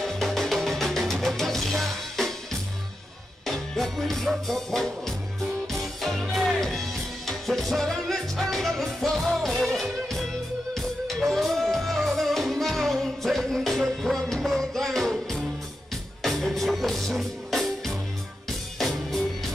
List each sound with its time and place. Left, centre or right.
0.0 s music: centre
3.4 s music: centre